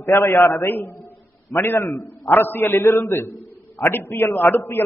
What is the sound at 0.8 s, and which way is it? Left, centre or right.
A man's voice, left.